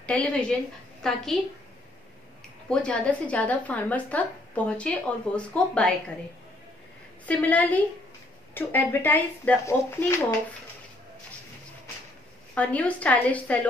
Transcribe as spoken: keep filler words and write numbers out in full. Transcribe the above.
Television, ताकि वो ज़्यादा से ज़्यादा फार्मर्स तक पहुँचे और वो उसको बाय करे। Similarly, to advertise the opening of a new stylish salon.